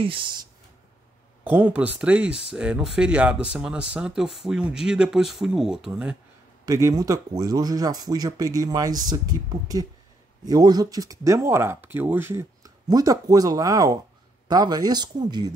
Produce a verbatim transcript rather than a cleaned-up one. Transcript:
Compras, três, é, no feriado da Semana Santa eu fui um dia e depois fui no outro, né? Peguei muita coisa. Hoje eu já fui, já peguei mais isso aqui, porque eu, hoje eu tive que demorar, porque hoje muita coisa lá, ó, tava escondida.